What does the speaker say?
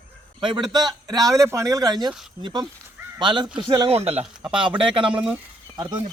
അപ്പൊ ഇവിടുത്തെ രാവിലെ പണികൾ കഴിഞ്ഞ് ഇനിയിപ്പം പല കൃഷി സ്ഥലങ്ങളുണ്ടല്ലോ, അപ്പൊ അവിടെയൊക്കെ നമ്മളിന്ന് അടുത്തത്.